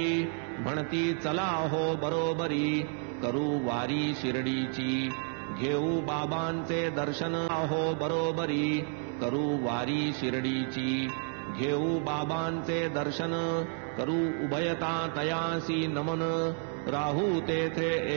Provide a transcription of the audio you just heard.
म्हणती चला हो बरोबरी, करू वारी शिर्डीची, घेऊ बाबांचे दर्शन. हो बरोबरी, करू वारी शिर्डीची, घेऊ बाबांचे दर्शन, करू उभयता तयासी नमन, राहू तेथे.